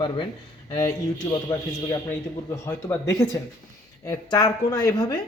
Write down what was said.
পারবেন। ইউটিউব অথবা ফেসবুকে আপনারা ইতিপূর্বে হয়তো বা দেখেছেন। চার কোনা এভাবে।